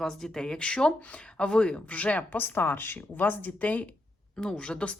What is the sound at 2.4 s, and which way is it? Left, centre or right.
Speech, left.